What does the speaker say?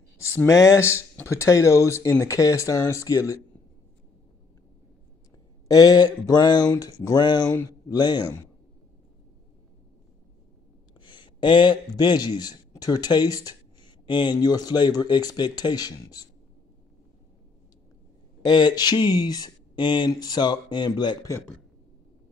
Smash potatoes in the cast iron skillet. Add browned ground lamb. Add veggies to taste and your flavor expectations. Add cheese and salt and black pepper.